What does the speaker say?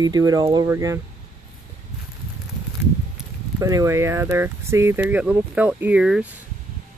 Redo it all over again. But anyway, yeah, they got little felt ears.